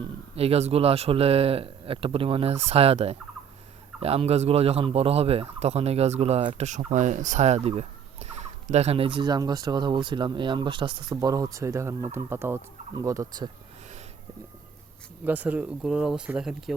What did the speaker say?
এই গাছগুলো আসলে একটা পরিমাণে ছায়া দেয়। এই আম গাছগুলো যখন বড় হবে তখন এই গাছগুলো একটা সময় ছায়া দিবে। দেখেন এই যে আম গাছটার কথা বলছিলাম, এই আম গাছটা আস্তে আস্তে বড় হচ্ছে। এই দেখেন নতুন পাতা গজাচ্ছে। গাছের গোড়ার অবস্থা দেখেন কি।